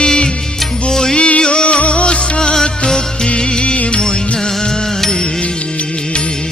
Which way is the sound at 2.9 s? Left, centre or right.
Left.